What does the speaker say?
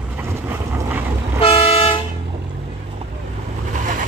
(no speech)